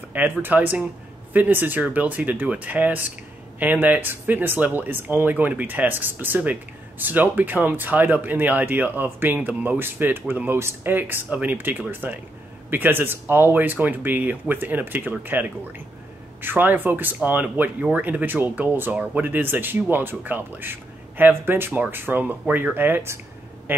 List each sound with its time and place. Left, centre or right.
0.1 s speech: right